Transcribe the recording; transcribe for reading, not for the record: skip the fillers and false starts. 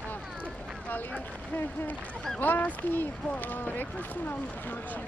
Ali Vaski, rekli su nam, znači,